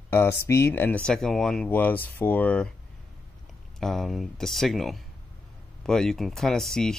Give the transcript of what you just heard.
speed, and the second one was for the signal. But you can kind of see